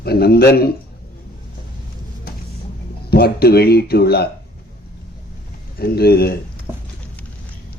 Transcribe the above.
நந்தன் பாட்டு வெளியீட்டு விழா என்று இது.